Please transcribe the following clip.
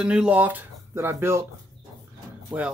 The new loft that I built, well,